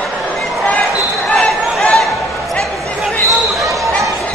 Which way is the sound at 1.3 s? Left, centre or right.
Centre.